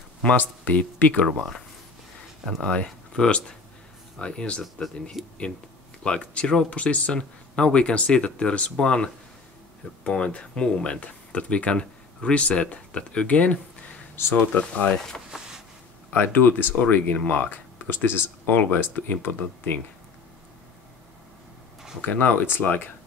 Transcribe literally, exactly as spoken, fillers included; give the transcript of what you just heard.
Must be bigger one. And I first I insert that in, in like zero position. Now we can see that there is one point movement that we can reset that again, so that I I do this origin mark, because this is always the important thing. Okay, now it's like.